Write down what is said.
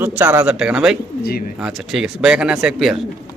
4000 টাকা না ভাই? জি ভাই। আচ্ছা ঠিক আছে ভাই, এখানে আছে এক পেয়ার।